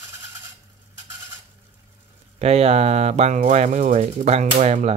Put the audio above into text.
Cái băng của em quý vị, cái băng của em là.